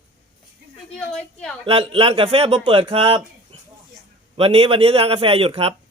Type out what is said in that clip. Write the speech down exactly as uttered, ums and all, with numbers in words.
ที่เอาไว้เกี่ยว ร้านร้านกาแฟบ่เปิดครับ วันนี้วันนี้ร้านกาแฟหยุดครับ